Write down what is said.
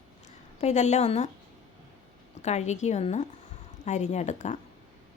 അപ്പോൾ ഇതെല്ലാം ഒന്ന് കഴുകി ഒന്ന് അരിഞ്ഞെടുക്കാം.